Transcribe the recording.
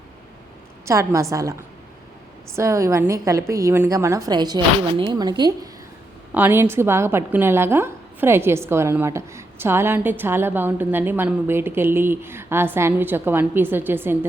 Chaat masala. So ఇవన్నీ కలిపి ఈవెన్గా మనం ఫ్రై చేయాలి. ఇవన్నీ మనకి ఆనియన్స్కి బాగా పట్టుకునేలాగా ఫ్రై చేసుకోవాలన్నమాట. చాలా అంటే చాలా బాగుంటుందండి. మనం బయటికి వెళ్ళి ఆ శాండ్విచ్ ఒక వన్ పీస్ వచ్చేసి ఎంత.